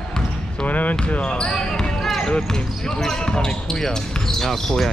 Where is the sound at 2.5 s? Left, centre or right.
Centre.